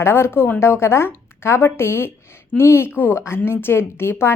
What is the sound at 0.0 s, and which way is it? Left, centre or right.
A woman's voice, left.